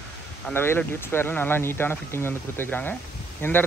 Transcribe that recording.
அந்த வகையில் டியூட் ஸ்பேரில் நல்லா நீட்டான ஃபிட்டிங் வந்து கொடுத்துருக்காங்க. எந்த